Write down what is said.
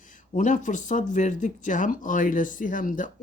Ona fırsat verdikçe hem ailesi hem de